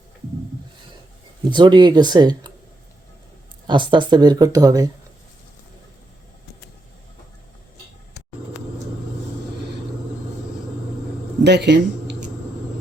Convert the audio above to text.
জড়িয়ে গেছে, আস্তে আস্তে বের করতে হবে। দেখেন।